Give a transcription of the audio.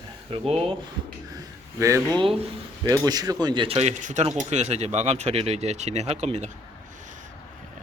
그리고 외부 실리콘 이제 저희 줄타는 코킹에서 이제 마감 처리를 이제 진행할 겁니다.